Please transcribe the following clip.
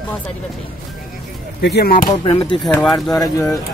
बहुत सारी बताइए। देखिए, महापौर प्रेमवती खैरवार द्वारा जो